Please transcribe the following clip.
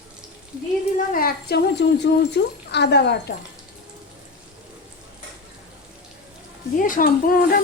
দিয়ে দিলাম 1 চামচ উঁচু উঁচু আদা বাটা। দিয়ে সম্পূর্ণটা।